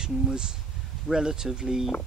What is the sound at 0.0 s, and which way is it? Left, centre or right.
Speech, centre.